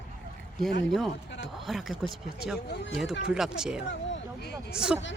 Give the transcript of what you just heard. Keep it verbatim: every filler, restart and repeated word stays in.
얘는요, 노랗게 꽃이 폈죠. 얘도 군락지예요. 쑥.